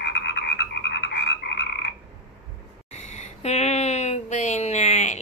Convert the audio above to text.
Penat.